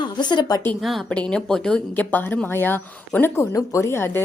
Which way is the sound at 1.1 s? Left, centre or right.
Centre.